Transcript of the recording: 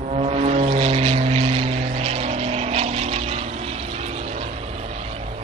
(no speech)